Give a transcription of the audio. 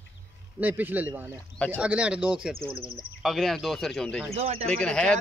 نہیں، پچھلے لیوانے۔ اگلے ہٹے 2 سیر چو لیندے۔ اگلے 2 سیر چوندے جی۔ لیکن ہے۔